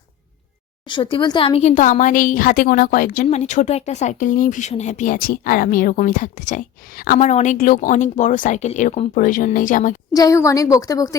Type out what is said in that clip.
সত্যি বলতে আমি কিন্তু আমার এই হাতে গোনা কয়েকজন, মানে ছোট একটা সার্কেল নিয়ে ভীষণ হ্যাপি আছি, আর আমি এরকমই থাকতে চাই। আমার অনেক লোক, অনেক বড় সার্কেল এরকম প্রয়োজন নেই যে আমাকে। যাই হোক, অনেক বকতে বকতে।